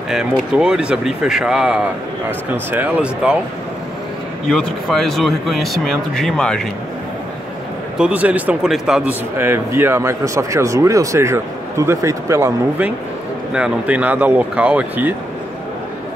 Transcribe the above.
Motores, abrir e fechar as cancelas e tal. E outro que faz o reconhecimento de imagem. Todos eles estão conectados via Microsoft Azure, ou seja, tudo é feito pela nuvem, né? Não tem nada local aqui.